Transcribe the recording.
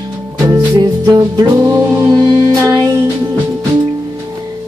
Was it the blue night?